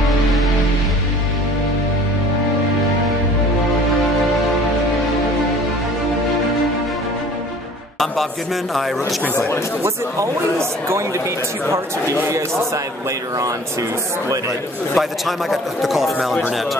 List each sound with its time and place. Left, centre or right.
9.8 s speech: right
12.2 s speech: right
15.0 s a man's voice: centre